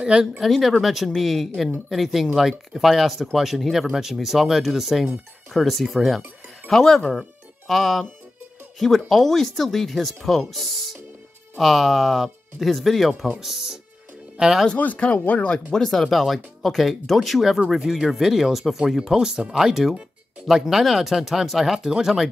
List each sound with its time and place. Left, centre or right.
0.0 s speech: centre
0.4 s speech: centre
7.2 s music: centre
8.7 s speech: centre
14.3 s music: centre
14.8 s speech: left
15.7 s speech: centre